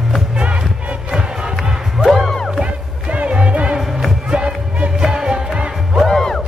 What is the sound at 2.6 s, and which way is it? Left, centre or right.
Music, right.